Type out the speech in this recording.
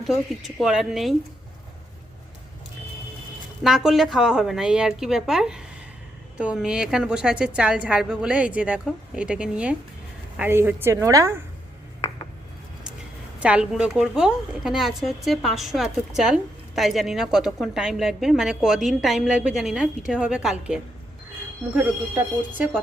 তো কিচ্ছু করার নেই, না করলে খাওয়া হবে না, এই আর কি ব্যাপার। তো মেয়ে এখানে বসে আছে চাল ঝাড়বে বলে, এই যে দেখো এইটাকে নিয়ে। আর এই হচ্ছে নোড়া, চাল গুঁড়ো করব। এখানে আছে হচ্ছে 500 আতপ চাল, তাই জানি না কতক্ষণ টাইম লাগবে, মানে কদিন টাইম লাগবে জানি না। পিঠে হবে কালকে। মুখে রোদ্দুরটা পড়ছে।